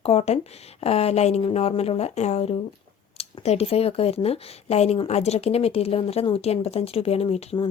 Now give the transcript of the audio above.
Cotton ലൈനിങ്ങും നോർമലുള്ള ഒരു 35 ഒക്കെ വരുന്ന ലൈനിങ്ങും അജ്രക്കിന്റെ മെറ്റീരിയൽ വന്നിട്ട് 185 രൂപയാണ് മീറ്ററിന്.